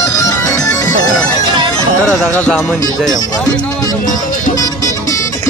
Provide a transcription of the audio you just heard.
تره دغه زامن دي دی هم.